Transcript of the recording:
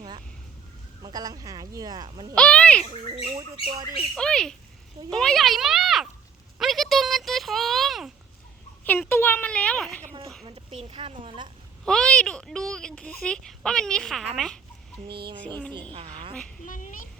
ละมันกำลังหาเหยื่อ มันเห็น เอ้ย โอ้โหดูตัวดิ เฮ้ย ตัวใหญ่มาก มันคือตัวเงินตัวทอง เห็นตัวมันแล้วอ่ะ มันจะปีนข้ามตรงนั้นละ เฮ้ย ดูสิว่ามันมีขาไหม มีมันมีสี่ขา มันไม่